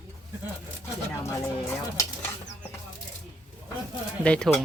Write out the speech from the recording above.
เจ๊นางมาแล้ว ได้ถุง